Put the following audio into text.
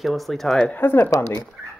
Ridiculously tired, hasn't it, Bundy?